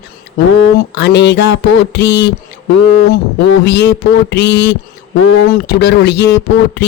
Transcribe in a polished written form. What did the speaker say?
ஓம் அநேகா போற்றி. ஓம் ஓவியே போற்றி. ஓம் சுடரொளியே போற்றி.